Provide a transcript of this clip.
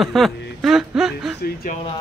你睡觉啦。